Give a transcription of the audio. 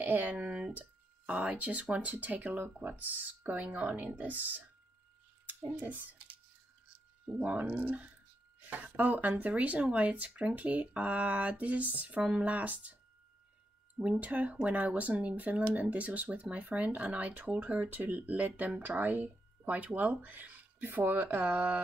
And I just want to take a look what's going on in this one. Oh, and the reason why it's crinkly, this is from last winter when I wasn't in Finland, and this was with my friend, and I told her to let them dry quite well before.